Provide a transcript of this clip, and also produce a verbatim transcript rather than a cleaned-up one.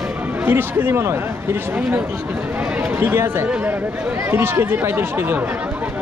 তিরিশ কেজি মনে হয়, তিরিশ ঠিকই আছে, তিরিশ কেজি পঁয়ত্রিশ কেজি হবে।